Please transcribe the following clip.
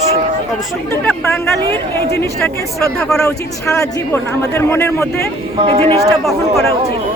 অবশ্যই। প্রত্যেকটা বাঙালির এই জিনিসটাকে শ্রদ্ধা করা উচিত, সারা জীবন আমাদের মনের মধ্যে এই জিনিসটা বহন করা উচিত।